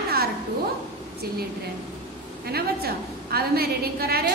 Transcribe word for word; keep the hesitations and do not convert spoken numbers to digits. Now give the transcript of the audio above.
or two children, है ना बच्चों? अब मैं रीडिंग करा रही हूँ।